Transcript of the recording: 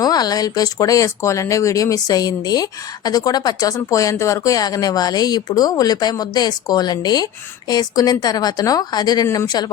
అల్లం వెల్లుల్లి పేస్ట్ కూడా వేసుకోవాలండి. వీడియో మిస్ అయ్యింది. అది కూడా పచ్చివాసన పోయేంత వరకు ఏగనివ్వాలి. ఇప్పుడు ఉల్లిపాయ ముద్ద వేసుకోవాలండి. వేసుకున్న తర్వాతను అది 2 నిమిషాల.